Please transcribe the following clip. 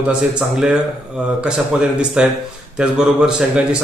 असे चांगले कशा पद्धतीने दिसत आहेत. त्याचबरोबर शेंगांची.